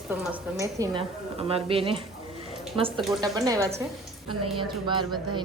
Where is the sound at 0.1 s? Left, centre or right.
Centre.